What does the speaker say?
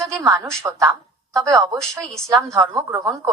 যদি মানুষ হতাম, তবে অবশ্যই ইসলাম ধর্ম গ্রহণ।